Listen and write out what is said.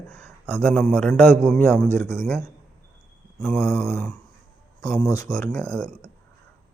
அதான் நம்ம ரெண்டாவது பூமியாக அமைஞ்சிருக்குதுங்க. நம்ம ஃபார்ம் ஹவுஸ் பாருங்கள். அது.